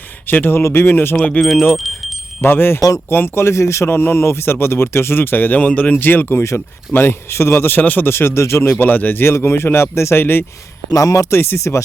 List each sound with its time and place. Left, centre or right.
0.3 s speech: left
0.6 s speech: left
1.4 s speech: centre
1.7 s a sound: centre
2.4 s speech: left
3.8 s speech: left
6.9 s speech: left
7.8 s speech: left
8.8 s speech: left
9.2 s speech: left
11.0 s speech: left
11.3 s speech: left